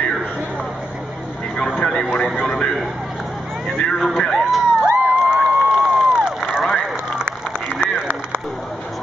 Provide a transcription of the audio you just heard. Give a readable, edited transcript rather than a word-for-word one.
Ears. He's going to tell you what he's going to do. His ears will tell you. All right. He's in.